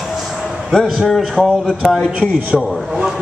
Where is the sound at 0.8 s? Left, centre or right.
Centre.